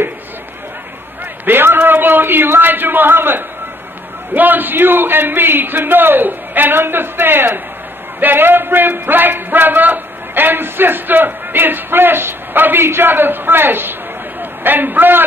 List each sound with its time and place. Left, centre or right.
1.4 s a man's voice: right
4.3 s a sound: right
14.4 s a man's voice: right